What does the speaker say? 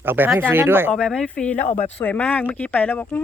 ออกแบบให้ฟรีด้วย อาจารย์ท่านบอกออกแบบให้ฟรีแล้วออกแบบสวยมากเมื่อกี้ไปแล้วบอก